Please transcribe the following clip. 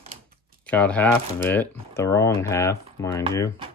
Got half of it, the wrong half, mind you.